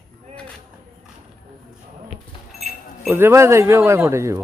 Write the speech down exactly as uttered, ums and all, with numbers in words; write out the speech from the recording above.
ও যেবাই যাইবে ওবাই ফটে যাব।